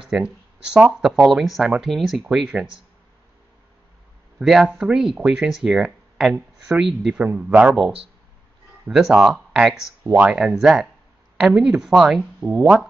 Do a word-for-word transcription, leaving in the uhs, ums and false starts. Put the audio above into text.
Question, solve the following simultaneous equations. There are three equations here and three different variables. These are x, y, and z. And we need to find what